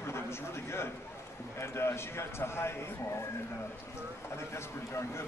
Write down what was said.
That was really good, and she got to high A ball, and I think that's pretty darn good.